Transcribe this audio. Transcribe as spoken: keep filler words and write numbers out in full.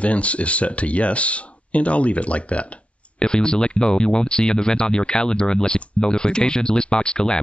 Events is set to yes, and I'll leave it like that. If you select no, you won't see an event on your calendar unless notifications list box collapsed.